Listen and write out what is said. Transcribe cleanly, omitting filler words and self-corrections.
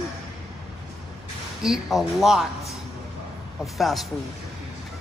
Eat a lot of fast food.